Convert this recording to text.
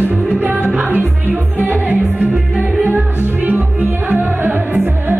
Am să iubesc, tânără aș fi o viață.